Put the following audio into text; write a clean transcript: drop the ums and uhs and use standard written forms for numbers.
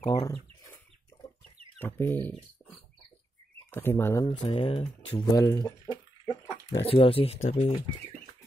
Ekor. Tapi tadi malam saya jual, nggak jual sih, tapi.